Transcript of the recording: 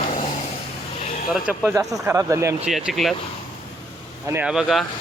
जरा चप्पल जास्तच खराब झाली आमची या चिखलात. आणि हा बघा.